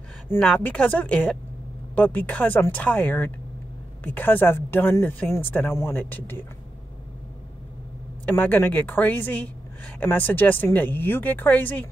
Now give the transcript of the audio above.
Not because of it, but because I'm tired, because I've done the things that I wanted to do. Am I going to get crazy? Am I suggesting that you get crazy?